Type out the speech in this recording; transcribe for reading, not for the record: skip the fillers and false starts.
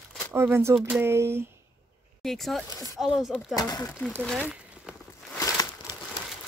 Oh, ik ben zo blij. Ik zal eens alles op tafel kieperen.